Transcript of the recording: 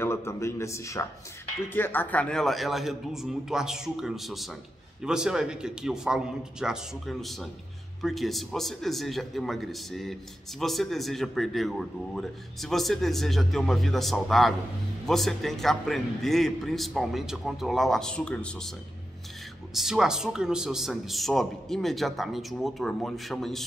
Também nesse chá? Porque a canela, ela reduz muito o açúcar no seu sangue. E você vai ver que aqui eu falo muito de açúcar no sangue. Porque se você deseja emagrecer, se você deseja perder gordura, se você deseja ter uma vida saudável, você tem que aprender principalmente a controlar o açúcar no seu sangue. Se o açúcar no seu sangue sobe, imediatamente um outro hormônio chama